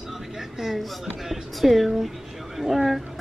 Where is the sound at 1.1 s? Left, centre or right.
Centre.